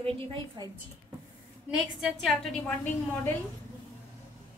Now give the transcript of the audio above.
75 5G। Next যাচ্ছে একটা demanding model.